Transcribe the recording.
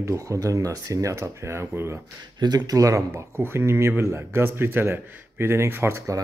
Двухконтурный настенный отопление ham qo'yilgan. Reduktorlar ham bor, кухонный mebellar, gaz plitalar, bu yerda fartuklar.